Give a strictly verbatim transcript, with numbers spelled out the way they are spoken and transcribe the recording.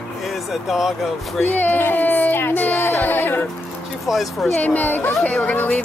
Is a dog of great Yay, Meg! She flies first Yay, Meg. Okay, we're gonna leave.